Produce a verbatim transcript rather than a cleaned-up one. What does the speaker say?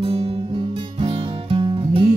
(no speech)